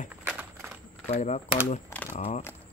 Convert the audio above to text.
Quay cho bác coi luôn. Đó.